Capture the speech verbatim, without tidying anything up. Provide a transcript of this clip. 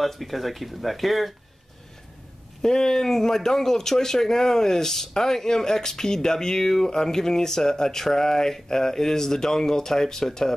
That's because I keep it back here. And my dongle of choice right now is I M X P W. I'm giving this a, a try. Uh, it is the dongle type, so it uh,